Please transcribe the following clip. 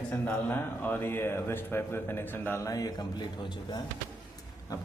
Connection डालना है और ये वेस्ट पाइप का कनेक्शन डालना है, ये कंप्लीट हो चुका है। अब।